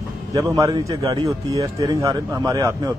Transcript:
जब हमारे नीचे गाड़ी होती है, स्टीयरिंग हमारे हाथ में होता।